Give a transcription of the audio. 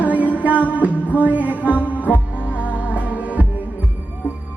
ยังจำถ้อยคำของอ้าย